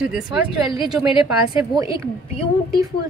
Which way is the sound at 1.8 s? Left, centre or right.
Left.